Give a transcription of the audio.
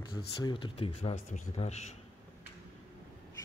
Tad sajūta ritīgas vēstures garšu.